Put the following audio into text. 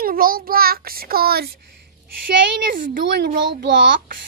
Roblox cause Shane is doing Roblox.